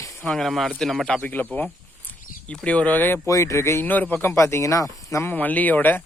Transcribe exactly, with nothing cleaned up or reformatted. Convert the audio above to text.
வாங்க, நம்ம அடுத்து நம்ம டாப்பிக்கில் போவோம். இப்படி ஒரு வகையாக போயிட்டுருக்கு. இன்னொரு பக்கம் பார்த்தீங்கன்னா நம்ம மல்லியோட.